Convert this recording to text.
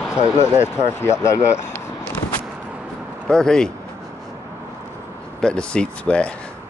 So look, there's Perky up there, look. Perky! Bet the seat's wet.